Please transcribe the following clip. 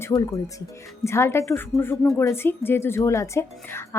ঝোল করেছি। ঝালটা একটু শুকনো শুকনো করেছি, যেহেতু ঝোল আছে।